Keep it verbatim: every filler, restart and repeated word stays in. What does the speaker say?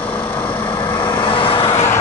(no speech)